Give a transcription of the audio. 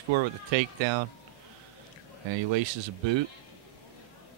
Score with a takedown, and he laces a boot.